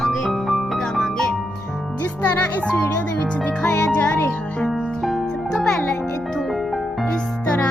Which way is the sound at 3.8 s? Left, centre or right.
Left.